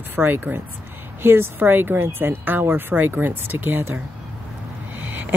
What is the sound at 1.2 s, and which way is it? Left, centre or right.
Speech, right.